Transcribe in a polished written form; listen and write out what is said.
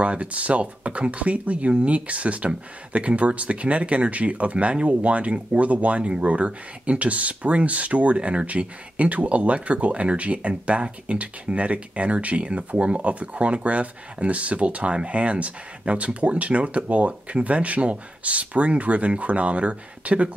Drive itself, a completely unique system that converts the kinetic energy of manual winding or the winding rotor into spring-stored energy, into electrical energy, and back into kinetic energy in the form of the chronograph and the Civiltime hands. Now, it's important to note that while a conventional spring-driven chronometer typically